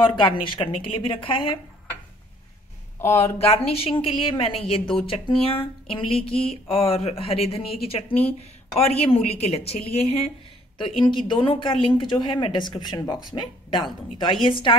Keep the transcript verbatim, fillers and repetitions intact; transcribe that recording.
और गार्निश करने के लिए भी रखा है। और गार्निशिंग के लिए मैंने ये दो चटनियाँ, इमली की और हरे धनिए की चटनी, और ये मूली के लच्छे लिए हैं। तो इनकी दोनों का लिंक जो है मैं डिस्क्रिप्शन बॉक्स में डाल दूंगी। तो आइए स्टार्ट।